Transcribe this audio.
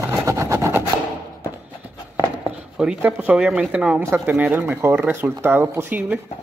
Ahorita pues obviamente no vamos a tener el mejor resultado posible.